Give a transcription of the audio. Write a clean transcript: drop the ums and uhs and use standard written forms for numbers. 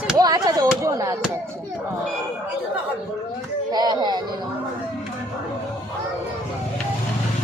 ও আচ্ছা আচ্ছা, ওজন, আচ্ছা আচ্ছা, হ্যাঁ হ্যাঁ, নিয়ে নাও।